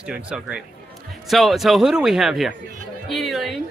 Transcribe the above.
Doing so great. So who do we have here? Edie Lane.